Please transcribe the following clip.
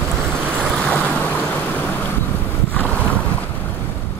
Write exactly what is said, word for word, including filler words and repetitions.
(no speech)